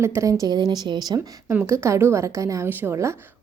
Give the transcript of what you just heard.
ഇത്രയും ചെയ്തതിന് ശേഷം നമുക്ക് കടുക് വറക്കാൻ ആവശ്യമുള്ള